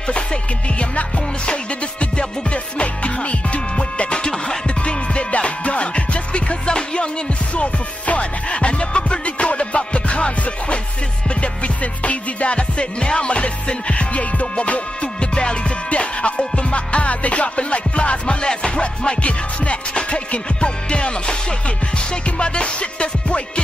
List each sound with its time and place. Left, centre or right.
0.1 s music: left
4.1 s music: centre
4.6 s music: left
7.5 s music: left
19.2 s music: left